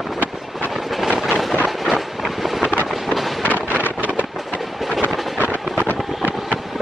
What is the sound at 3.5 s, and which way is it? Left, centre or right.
Wind noise, left.